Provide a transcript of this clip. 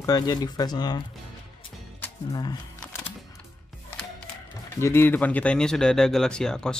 Buka aja device-nya. Nah, jadi di depan kita ini sudah ada Galaxy A05.